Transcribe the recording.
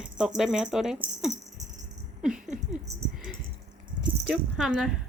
ตกได้แมวตัวเดียว จุ๊บจุ๊บ ห้ามนะ